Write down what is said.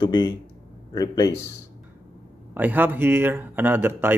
to be replaced. I have here another type.